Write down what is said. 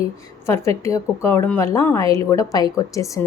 పర్ఫెక్ట్గా కుక్ అవడం వల్ల ఆయిల్ కూడా పైకి వచ్చేసింది.